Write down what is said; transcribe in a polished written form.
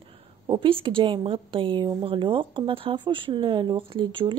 و puisque جاي مغطي ومغلوق ما تخافوش الوقت اللي تجوا.